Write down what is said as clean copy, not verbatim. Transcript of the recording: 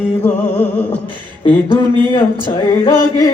এই দুনিয়া ছাইড়া।